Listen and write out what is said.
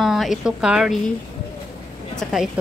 Ito curry. At saka ito.